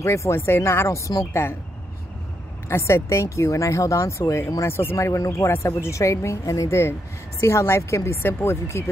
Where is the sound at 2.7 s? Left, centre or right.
Left.